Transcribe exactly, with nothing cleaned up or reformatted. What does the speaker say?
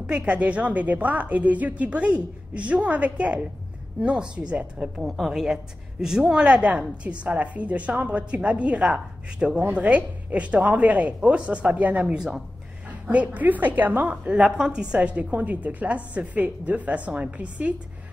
Poupée qui a des jambes et des bras et des yeux qui brillent. Jouons avec elle. Non, Suzette, répond Henriette. Jouons à la dame. Tu seras la fille de chambre, tu m'habilleras. Je te gronderai et je te renverrai. Oh, ce sera bien amusant. Mais plus fréquemment, l'apprentissage des conduites de classe se fait de façon implicite.